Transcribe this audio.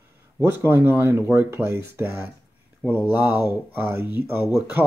What's going on in the workplace that will allow,